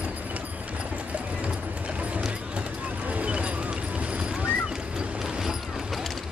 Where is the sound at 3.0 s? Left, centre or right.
Right.